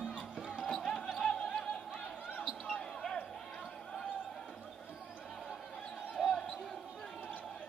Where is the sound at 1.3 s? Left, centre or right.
Centre.